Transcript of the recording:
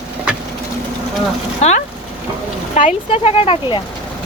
हा, टाईल्स कशा काय टाकल्या?